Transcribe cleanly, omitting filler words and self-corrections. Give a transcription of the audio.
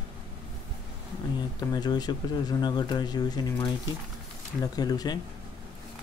અહીંયા તમે જોઈ શકો છો, જૂનાગઢ રાજ્ય વિશેની માહિતી લખેલું છે.